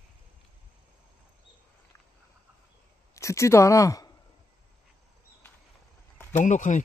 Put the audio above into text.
춥지도 않아. 넉넉하니.